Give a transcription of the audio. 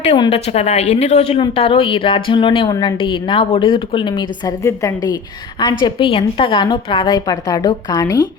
ఉండొచ్చు కదా, ఎన్ని రోజులు ఉంటారో ఈ రాజ్యంలోనే ఉండండి, నా ఒడిదుడుకుల్ని మీరు సరిదిద్దండి అని చెప్పి ఎంతగానో ప్రాధాయపడతాడు. కానీ